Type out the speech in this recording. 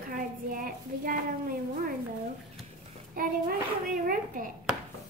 Cards yet. We got only one though. Daddy, why can't we rip it?